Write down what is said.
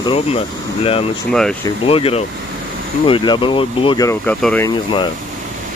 Подробно для начинающих блогеров, ну и для блогеров, которые не знают.